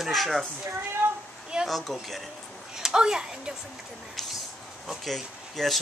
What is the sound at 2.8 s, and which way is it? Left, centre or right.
Speech, centre.